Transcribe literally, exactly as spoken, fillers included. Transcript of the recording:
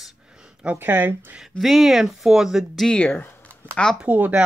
Okay. Then for the deer, I pulled out.